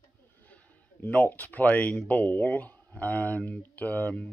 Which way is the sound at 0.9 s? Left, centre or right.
Left.